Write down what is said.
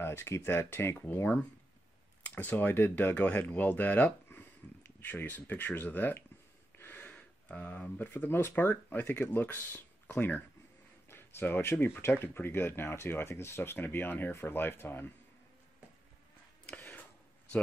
To keep that tank warm. So I did go ahead and weld that up. Show you some pictures of that. But for the most part, I think it looks cleaner. So it should be protected pretty good now too. I think this stuff's going to be on here for a lifetime. So.